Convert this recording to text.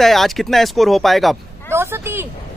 आज कितना स्कोर हो पाएगा? 203।